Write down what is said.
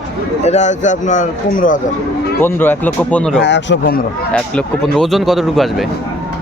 এটা হচ্ছে আপনার 15,000। 15, 1 লক্ষ 15। হ্যাঁ, 115। 1 লক্ষ 15। ওজন কতটুকু আসবে?